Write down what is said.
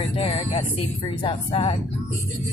Right there, I got a deep freeze outside.